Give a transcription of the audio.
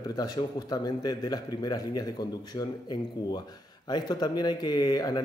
Interpretación justamente de las primeras líneas de conducción en Cuba. A esto también hay que analizar.